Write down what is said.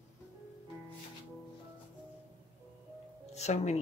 So many.